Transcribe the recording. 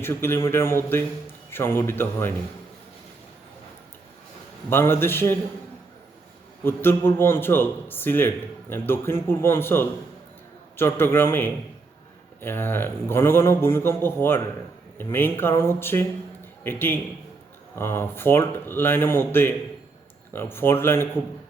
300 kilometre মধ্যে সংঘটিত হয়নি। বাংলাদেশের উত্তর পূর্ব অঞ্চল সিলেট, দক্ষিণ পূর্ব অঞ্চল চট্টগ্রামে ঘন ঘন ভূমিকম্প হওয়ার মেইন কারণ হচ্ছে এটি ফল্ট লাইনের মধ্যে, ফল্ট লাইনে খুব।